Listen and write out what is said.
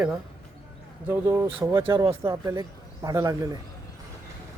ना, जवळजवळ 4:15 वाजता आपल्याला एक भाडं लागलेलं आहे.